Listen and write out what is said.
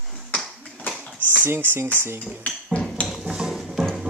Sing Sing Sing.